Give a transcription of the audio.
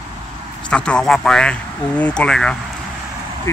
Está toda guapa, eh? Colega.